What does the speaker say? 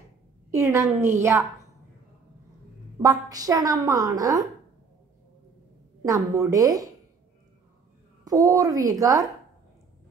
ഇണങ്ങിയ ഭക്ഷണമാണ് നമ്മുടെ പൂർവികർ.